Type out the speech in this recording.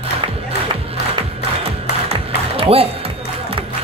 Ouais.